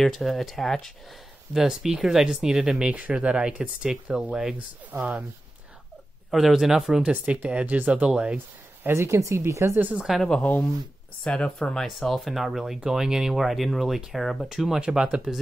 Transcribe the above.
To attach the speakers, I just needed to make sure that I could stick the legs, or there was enough room to stick the edges of the legs. As you can see, because this is kind of a home setup for myself and not really going anywhere, I didn't really care about too much about the position.